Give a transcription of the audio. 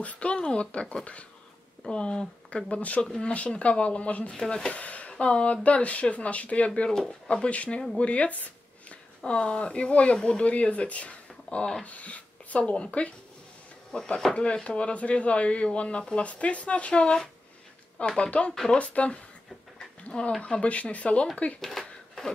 Капусту, ну вот так вот, как бы нашинковала, можно сказать. Дальше, значит, я беру обычный огурец. Его я буду резать соломкой. Вот так вот для этого разрезаю его на пласты сначала, а потом просто обычной соломкой.